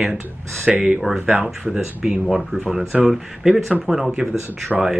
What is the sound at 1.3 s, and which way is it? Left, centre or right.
Speech, right.